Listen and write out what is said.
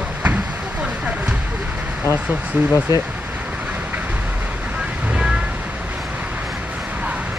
あ、そう、すいません。